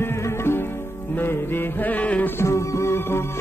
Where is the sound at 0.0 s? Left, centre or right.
Left.